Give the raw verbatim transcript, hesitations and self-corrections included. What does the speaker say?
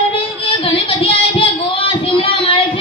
ઘણી બધી આવે છે, ગોવા, શિમલા, માળે.